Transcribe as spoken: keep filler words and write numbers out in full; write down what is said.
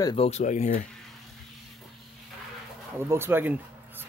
The Volkswagen here. All the Volkswagen.